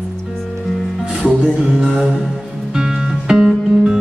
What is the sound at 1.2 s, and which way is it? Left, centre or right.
Music, centre.